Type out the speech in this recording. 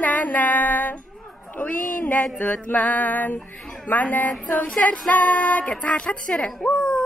На. Үеийн найзууд маань манай цугларлаа гэж заалгаад ташаарай.